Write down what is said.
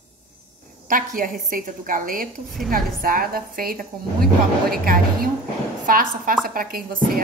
Tá aqui a receita do galeto finalizada, feita com muito amor e carinho. Faça, faça para quem você